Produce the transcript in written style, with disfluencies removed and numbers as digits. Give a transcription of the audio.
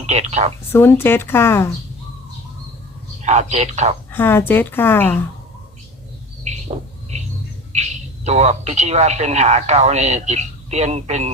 7ครับ 07ค่ะ 57ครับ 57ค่ะ ตัวพิธีว่าเป็นหาเก้านี่จิเปลี่ยนเป็น